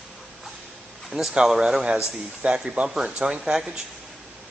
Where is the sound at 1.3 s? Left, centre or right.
Centre.